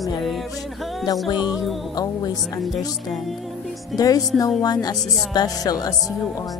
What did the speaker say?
Marriage, the way you always understand. There is no one as special as you are.